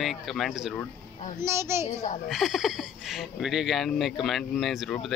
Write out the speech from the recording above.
Comment ज़रूर नहीं। Video के एंड में कमेंट में ज़रूर।